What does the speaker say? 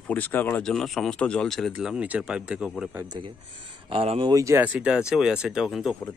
পরিষ্কার করার জন্য সমস্ত জল ছেড়ে দিলাম নিচের পাইপ থেকে ওপরের পাইপ থেকে। আর আমি ওই যে অ্যাসিডটা আছে ওই অ্যাসিডটাও কিন্তু ওপরে।